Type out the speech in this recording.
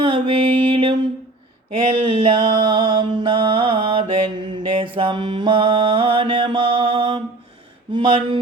വെയിലും എല്ലാം നാഥന്റെ സമ്മാനമാം.